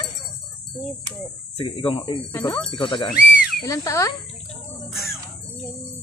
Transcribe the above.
Hindi po. Sige, ikaw tagaan. Ilang taon?